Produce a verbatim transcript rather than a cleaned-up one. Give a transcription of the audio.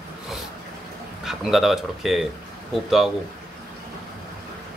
가끔 가다가 저렇게 호흡도 하고.